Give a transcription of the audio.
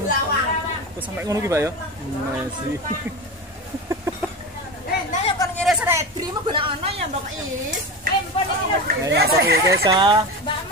Kok sampai ngono ki, Pak ya? Messi. Eh, nah ya kon ngiris redri mah golek ana ya Mbak Is. Nah, ini apa ki, guys? Ah?